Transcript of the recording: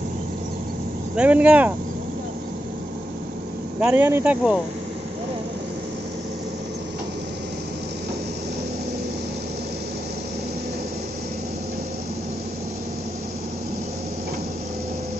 যাইবেন গা? গাড়ি আনি থাকবো।